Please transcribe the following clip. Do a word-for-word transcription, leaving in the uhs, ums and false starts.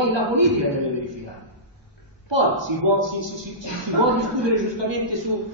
La politica deve verificare. Poi si può, si, si, si, si può discutere giustamente su.